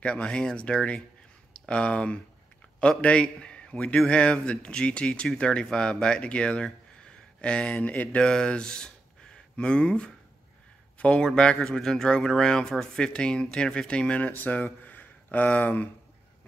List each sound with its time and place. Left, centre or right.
0.0 s a man's voice: centre